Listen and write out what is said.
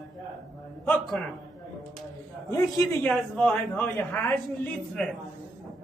پاک کنم. یکی دیگه از واحدهای حجم لیتره.